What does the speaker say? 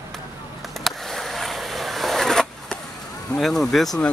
Eu não desço o negócio.